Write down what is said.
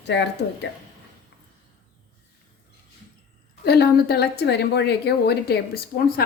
ചേർത്ത് വയ്ക്കാം. ഇതെല്ലാം ഒന്ന് തിളച്ച് വരുമ്പോഴേക്ക് 1 ടേബിൾ സ്പൂൺ.